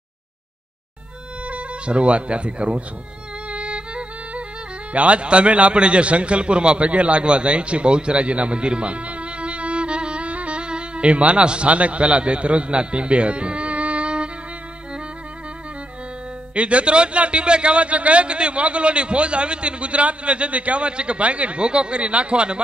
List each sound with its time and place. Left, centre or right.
1.4 s speech: right
3.4 s music: right
4.9 s a man's voice: right
16.5 s a man's voice: right